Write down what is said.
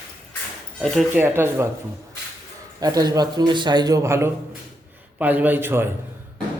এটা হচ্ছে attach bathroom. Attach বাথরুমের সাইজও ভালো, 5 বাই 6।